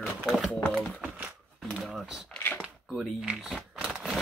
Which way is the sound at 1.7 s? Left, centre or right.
Centre.